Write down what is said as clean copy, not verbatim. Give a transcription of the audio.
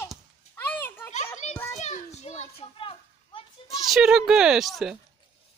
Ты че ругаешься?